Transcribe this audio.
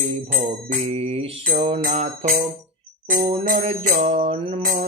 ভবিষ্যনাথ পুনর্জন্ম।